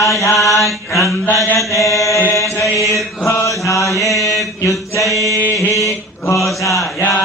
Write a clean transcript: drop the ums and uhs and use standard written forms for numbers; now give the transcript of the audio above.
क्रन्दयते। उच्चैर्घोषायेत्युच्चैः घोषाय।